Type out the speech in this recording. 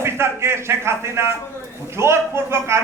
অফিসারকে শেখ হাসিনা জোরপূর্বক।